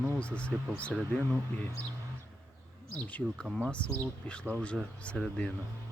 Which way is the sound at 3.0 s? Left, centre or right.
Centre.